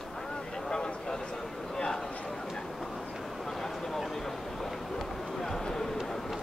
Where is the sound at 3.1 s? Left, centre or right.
Centre.